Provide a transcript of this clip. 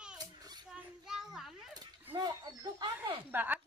Mẹ, đúc ác này. Bà ác.